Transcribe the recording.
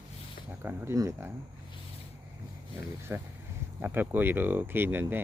약간 흐립니다. 여기서 나팔꽃 이렇게 있는데.